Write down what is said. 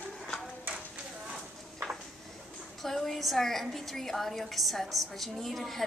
Playaways are MP3 audio cassettes, but you need